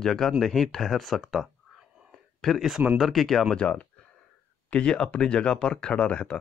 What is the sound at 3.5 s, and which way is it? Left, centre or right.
Speech, centre.